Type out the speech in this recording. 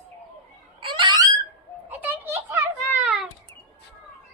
এটা কি খাবার?